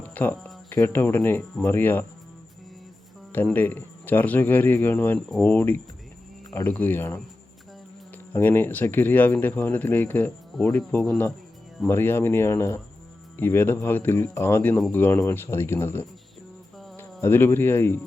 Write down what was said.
വാർത്ത കേട്ട ഉടനെ മറിയ തന്റെ ചാർച്ചക്കാരിയെ കാണുവാൻ ഓടി അടുക്കുകയാണ്. അങ്ങനെ സക്കരിയാവിന്റെ ഭവനത്തിലേക്ക് ഓടിപ്പോകുന്ന മറിയാമിനെയാണ് ഈ വേദഭാഗത്തിൽ ആദ്യം നമുക്ക് കാണുവാൻ സാധിക്കുന്നത്. അതിലുപരിയായി